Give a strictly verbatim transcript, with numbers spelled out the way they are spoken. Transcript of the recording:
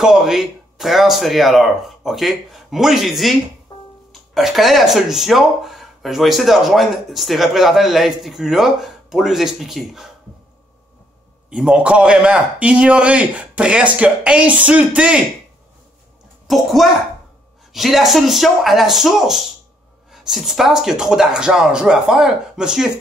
Carré, transféré à l'heure. OK? Moi, j'ai dit, je connais la solution, je vais essayer de rejoindre ces représentants de la F T Q-là pour leur expliquer. Ils m'ont carrément ignoré, presque insulté. Pourquoi? J'ai la solution à la source. Si tu penses qu'il y a trop d'argent en jeu à faire, monsieur.